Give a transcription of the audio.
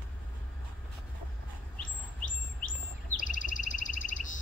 (no speech)